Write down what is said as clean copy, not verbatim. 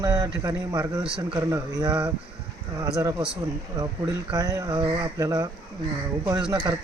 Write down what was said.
ठिकाणी मार्गदर्शन करणं, या आजारापासून पुढील काय आपल्याला उपाययोजना करता.